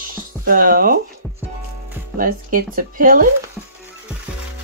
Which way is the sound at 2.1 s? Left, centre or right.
Right.